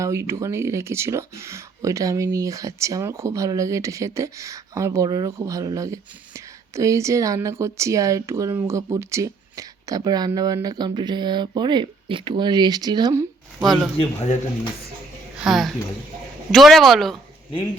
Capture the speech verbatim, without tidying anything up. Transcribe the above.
ওইটুখানি রেখেছিলো, ওইটা আমি নিয়ে খাচ্ছি। আমার খুব ভালো লাগে এটা খেতে, আমার বড়োরও খুব ভালো লাগে। তো এই যে রান্না করছি আর একটুখানি মুখে পুড়ছি। তারপর রান্না বান্না কমপ্লিট হয়ে যাওয়ার পরে একটুখানি রেস্ট নিলাম। বলো। যে ভাজাটা নিয়ে এসেছি। হ্যাঁ, জোরে বলো। নিমকি।